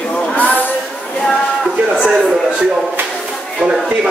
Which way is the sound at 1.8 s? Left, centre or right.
Centre.